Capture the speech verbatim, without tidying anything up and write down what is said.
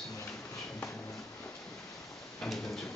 Świątynię. Nie będzie.